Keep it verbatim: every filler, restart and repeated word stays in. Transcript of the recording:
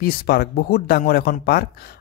Pitch park, বহুত ডাঙৰ এখন পাৰ্ক।